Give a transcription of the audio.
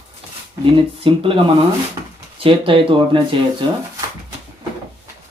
దీన్ని సింపుల్గా మనం చేత్తో అయితే ఓపెన్ చేయొచ్చు.